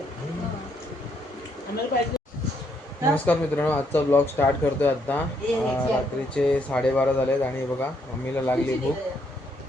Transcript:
आम्हाला पाहिजे. नमस्कार मित्रांनो, आजचा ब्लॉग स्टार्ट करतोय आता. रात्रीचे 12:30 झालेत आणि बघा, मम्मीला लागली भूक.